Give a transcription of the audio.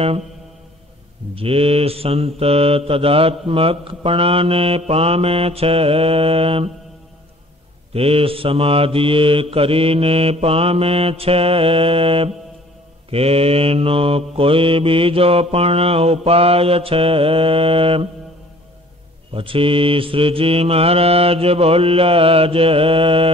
જે સંત તદાત્મકપણાને પામે છે તે સમાધિએ કરીને પામે છે કે એનો કોઈ બીજો પણ ઉપાય છે? પછી શ્રીજી મહારાજ બોલ્યા છે.